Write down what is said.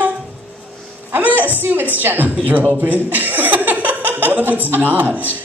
I'm going to assume it's Jenna. You're hoping? What if it's not?